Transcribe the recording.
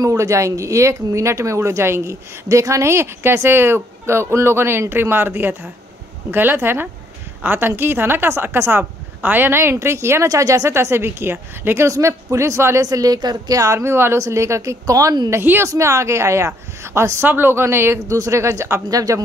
में उड़ जाएंगी, एक मिनट में उड़ जाएंगी। देखा नहीं कैसे उन लोगों ने एंट्री मार दिया था? गलत है ना, आतंकी था ना कसाब, आया ना, एंट्री किया ना, चाहे जैसे तैसे भी किया, लेकिन उसमें पुलिस वाले से लेकर के आर्मी वालों से लेकर के कौन नहीं उसमें आगे आया, और सब लोगों ने एक दूसरे का जब जब।